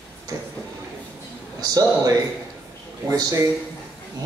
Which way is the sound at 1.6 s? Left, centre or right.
Right.